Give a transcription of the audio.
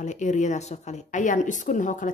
Areadaasoo kale ayaan isku nahoo kale.